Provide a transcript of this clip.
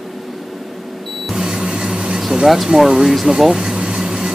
So that's more reasonable.